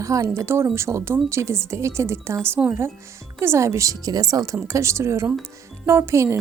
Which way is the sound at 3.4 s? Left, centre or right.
Right.